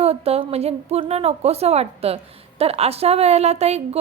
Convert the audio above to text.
होतं, म्हणजे पूर्ण नकोसं वाटतं. तर अशा वेळेला आता एक.